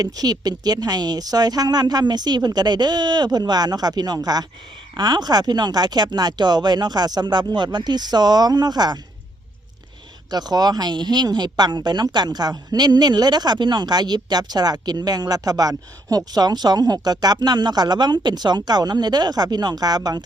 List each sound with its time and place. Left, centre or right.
0.0 s speech: right
4.9 s speech: right
10.3 s speech: right